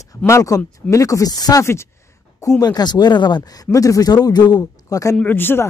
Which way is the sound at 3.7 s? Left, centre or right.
Left.